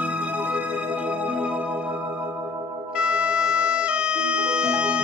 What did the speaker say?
(no speech)